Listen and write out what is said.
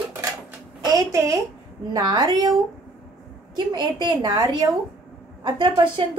एते नार्यौ। किम् एते नार्यौ? अत्र पश्यन्तु।